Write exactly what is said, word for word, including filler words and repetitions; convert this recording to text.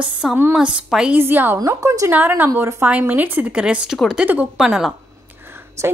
செம்ம ஸ்பைஸியாக ஆகணும். கொஞ்ச நேரம் நம்ம ஒரு ஃபைவ் மினிட்ஸ் இதுக்கு ரெஸ்ட் கொடுத்து இது குக் பண்ணலாம். ஸோ.